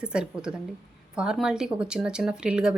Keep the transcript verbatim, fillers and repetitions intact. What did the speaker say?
సరిపోతుందండి. ఫార్మాలిటీకి ఒక చిన్న చిన్న ఫ్రిల్గా.